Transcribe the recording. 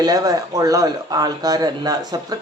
ഉള്ള ആൾക്കാരല്ല.